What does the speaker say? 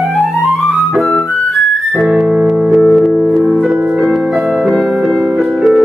(no speech)